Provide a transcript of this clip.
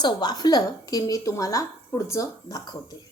वाफलं की मी तुम्हाला पुढचं दाखवते.